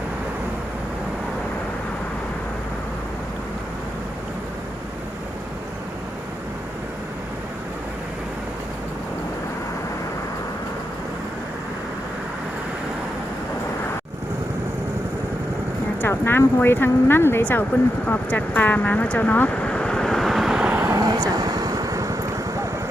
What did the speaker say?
เนี่ยเจ้า น้ำห้วยตังนั้นเลยเจ้า เปิ้นออกจากป่ามาเนาะเจ้าเนาะ นี่เจ้า